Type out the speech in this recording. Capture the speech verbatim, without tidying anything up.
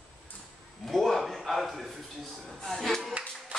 More have been added to the fifteen students.